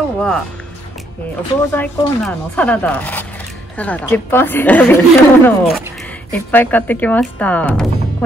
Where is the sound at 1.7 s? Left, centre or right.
Centre.